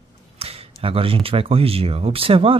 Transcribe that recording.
Agora a gente vai corrigir. Ó. Observar.